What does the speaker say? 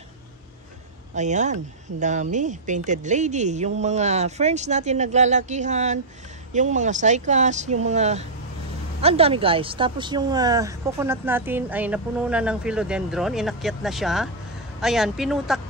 Ayan, ang dami. Painted lady. Yung mga ferns natin naglalakihan, yung mga cycas, yung mga... Ang dami guys. Tapos yung coconut natin ay napuno na ng philodendron. Inakyat na siya. Ayan, pinutak.